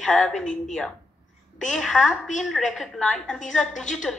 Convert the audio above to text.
Have in India. They have been recognized, and these are digital.